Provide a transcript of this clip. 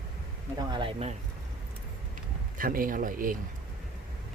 ไม่ต้องอะไรมาก ทำเองอร่อยเอง